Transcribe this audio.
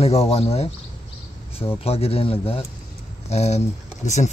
Go one way, so plug it in like that and listen.